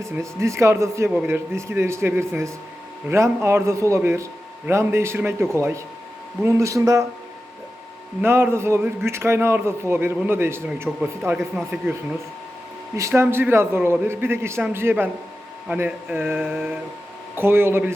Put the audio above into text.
Disk arızası yapabilir. Diski değiştirebilirsiniz. RAM arızası olabilir. RAM değiştirmek de kolay. Bunun dışında ne arızası olabilir? Güç kaynağı arızası olabilir. Bunu da değiştirmek çok basit. Arkasından sekiyorsunuz. İşlemci biraz zor olabilir. Bir tek işlemciye ben hani kolay olabileceğini